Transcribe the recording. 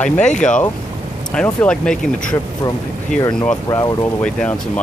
I may go. I don't feel like making the trip from here in North Broward all the way down to